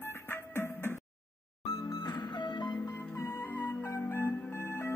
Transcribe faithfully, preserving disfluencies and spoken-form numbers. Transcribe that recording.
(no speech)